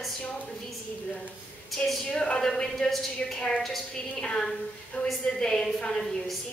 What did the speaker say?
Visible. Tes yeux are the windows to your character's pleading âme, who is the they in front of you. See?